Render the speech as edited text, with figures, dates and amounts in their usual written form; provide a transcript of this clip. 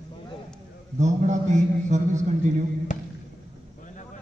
Dongda 3, service continue.